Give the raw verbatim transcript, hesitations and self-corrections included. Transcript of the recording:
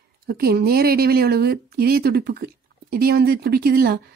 Okay, நேர இடைவெளி எவ்வளவு? இதய துடிப்புக்கு இதயம் வந்து துடிக்குதுல்ல.